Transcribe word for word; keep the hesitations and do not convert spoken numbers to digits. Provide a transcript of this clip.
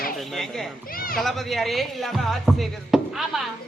எங்க தளபதியாரே இல்லாம ஆட்சி செய்திருந்தோம். ஆமா.